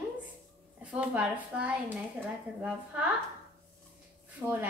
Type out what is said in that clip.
For butterfly, you make it like a love heart. Four.